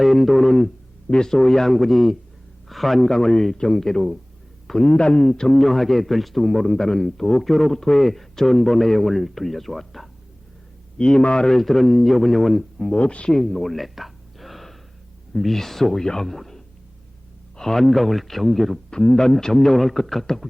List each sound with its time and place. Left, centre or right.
0.0 s a man's voice: centre
5.5 s a man's voice: centre
10.9 s a man's voice: centre
11.4 s a man's voice: centre
12.8 s a man's voice: centre
13.3 s a sound: centre
15.3 s a man's voice: centre
18.9 s speech: centre